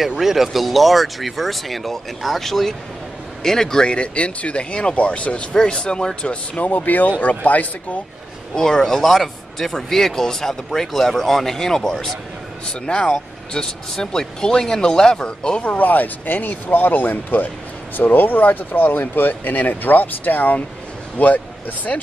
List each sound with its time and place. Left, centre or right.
0.2 s speech: centre
3.8 s speech: left
5.5 s speech: centre
6.6 s speech: left
8.5 s speech: centre
15.6 s speech: left